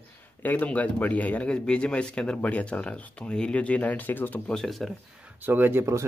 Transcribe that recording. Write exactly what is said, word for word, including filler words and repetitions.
एकदम गाइस बढ़िया है, यानी कि B G M I इसके अंदर बढ़िया चल रहा है दोस्तों। हीलियो G ninety six दोस्तों प्रोसेसर है। सो गाइस ये प्रोसेसर।